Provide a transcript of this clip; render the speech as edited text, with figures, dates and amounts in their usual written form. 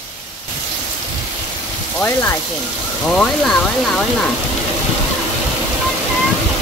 Olha lá, gente. Olha lá, olha lá, olha lá.